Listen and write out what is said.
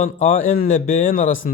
AN ile BN arasında.